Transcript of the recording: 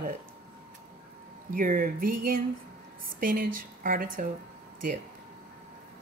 Your vegan spinach artichoke dip.